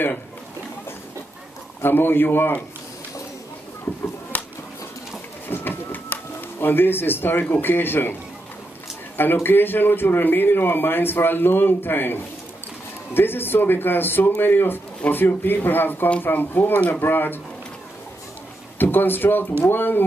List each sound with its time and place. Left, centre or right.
1.8 s speech: left
5.5 s a sound: left
6.6 s speech: left
18.8 s speech: left